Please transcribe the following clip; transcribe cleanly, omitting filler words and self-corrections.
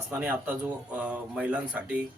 शासनाने आता जो महिलांसाठी.